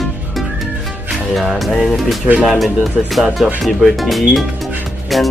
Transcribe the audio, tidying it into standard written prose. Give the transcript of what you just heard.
Ayan, ayan yung picture namin dun sa Statue of Liberty. Ayan.